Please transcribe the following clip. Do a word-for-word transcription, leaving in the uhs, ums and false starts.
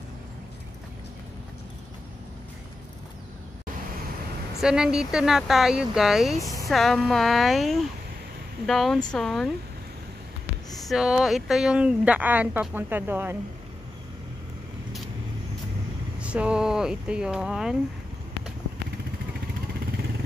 So, nandito na tayo guys sa may Downtown. So, ito yung daan papunta doon. So, ito yon.